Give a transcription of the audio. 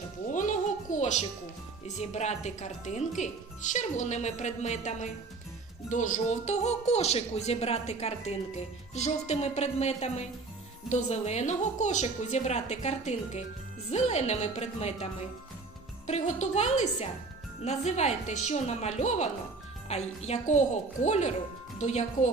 Червоного кошику зібрати картинки з червоними предметами. До жовтого кошику зібрати картинки з жовтими предметами. До зеленого кошику зібрати картинки з зеленими предметами. Приготувалися? Називайте, що намальовано, а якого кольору до якого.